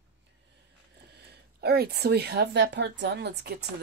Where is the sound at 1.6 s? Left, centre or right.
Right.